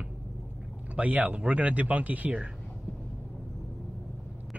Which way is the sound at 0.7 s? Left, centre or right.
Right.